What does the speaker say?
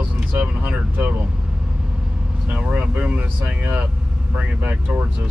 700 total. So now we're gonna boom this thing up, bring it back towards us.